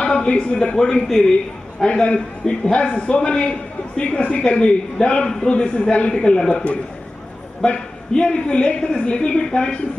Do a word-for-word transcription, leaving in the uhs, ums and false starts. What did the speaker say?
Of links with the coding theory, and then it has so many secrecy can be developed through this is the analytical number theory. But here if you make this little bit connections.